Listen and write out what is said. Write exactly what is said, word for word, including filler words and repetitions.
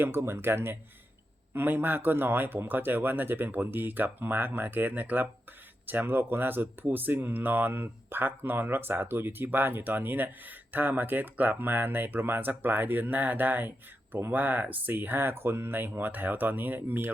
ยมก็เหมือนกันเนี่ย ไม่มากก็น้อย ผมเข้าใจว่าน่าจะเป็นผลดีกับมาร์คมาร์เกซนะครับ แชมป์โลกคนล่าสุดผู้ซึ่งนอนพักนอนรักษาตัวอยู่ที่บ้านอยู่ตอนนี้เนี่ยถ้ามาร์เกซกลับมาในประมาณสักปลายเดือนหน้าได้ ผมว่า สี่ห้า คนในหัวแถวตอนนี้มี